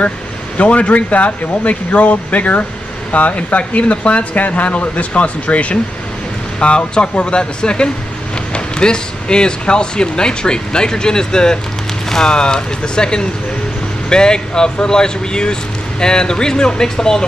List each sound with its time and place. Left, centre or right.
0.6 s speech: left; by 17.2 s centre